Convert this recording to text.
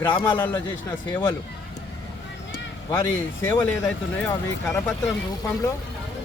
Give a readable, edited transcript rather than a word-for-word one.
గ్రామాలలో చేసిన సేవలు, వారి సేవలు ఏదైతున్నాయో అవి కరపత్రం రూపంలో.